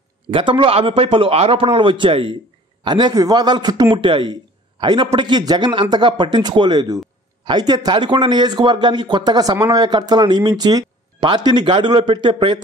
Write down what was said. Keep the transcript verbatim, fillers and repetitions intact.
గతంలో ఆమెపై పలు ఆరోపణలు వచ్చాయి, అనేక వివాదాలు చుట్టుముట్టాయి. అయినప్పటికీ జగన్ అంతగా పట్టించుకోలేదు. అయితే తాడికొండ నియోజకవర్గానికి కొత్తగా సమన్వయకర్తలను నియమించి పార్టీని గాడిలో పెట్టే ప్రయత్నం.